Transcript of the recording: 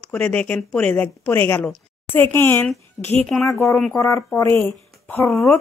করে দেখেন পড়ে গেল। সেকেন্ড, ঘি কোনা গরম করার পরে ফররত।